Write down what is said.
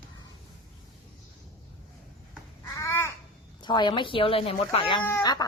ชอยยังไม่เคี้ยวเลยไหนหมดปากยังอ้าปาก